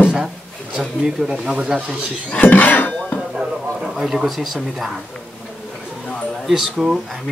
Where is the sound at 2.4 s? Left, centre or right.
Left.